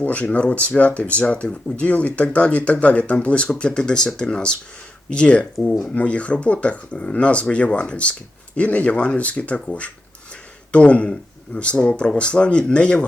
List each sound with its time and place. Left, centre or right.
0.0 s speech: left
5.5 s speech: centre
5.9 s speech: left
10.7 s speech: left